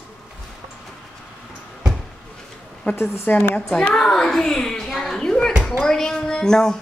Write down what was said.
What does it say on the outside? No, are you recording this? No.